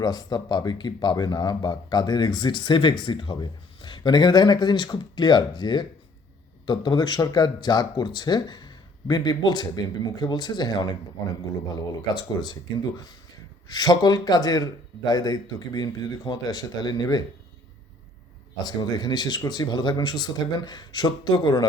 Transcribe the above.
রাস্তা পাবে কি পাবে না, বা কাদের exit safe exit হবে। কারণ এখানে দেখেন একটা জিনিস খুব ক্লিয়ার যে তত্ত্বাবধায়ক সরকার যা করছে, বিএনপি বলছে, বিএনপি মুখে বলছে যে হ্যাঁ অনেকগুলো ভালো ভালো কাজ করেছে, কিন্তু সকল কাজের দায় দায়িত্ব কি বিএনপি যদি ক্ষমতায় আসে তাহলে নেবে? আজকের মতো এখানেই শেষ করছি। ভালো থাকবেন, সুস্থ থাকবেন। সত্য করোনা।